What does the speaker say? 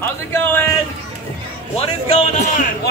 How's it going? What is going on?